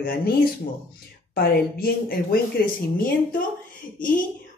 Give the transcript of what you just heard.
Organismo, para el buen crecimiento y